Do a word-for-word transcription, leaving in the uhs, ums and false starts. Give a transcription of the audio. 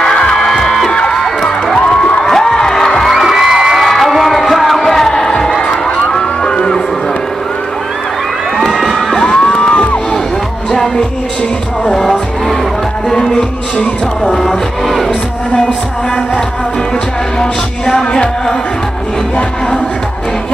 I wanna come back. Beautiful day. 혼자 미치도록 나를 미치도록 사랑하고 사랑하는 게 잘못이라면 아니야 아니야.